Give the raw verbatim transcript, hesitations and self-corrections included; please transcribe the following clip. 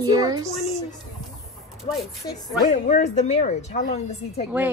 Years. Wait, six. Where, where's the marriage? How long does he take? Wait.